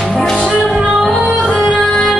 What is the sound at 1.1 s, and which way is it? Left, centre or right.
Music, centre.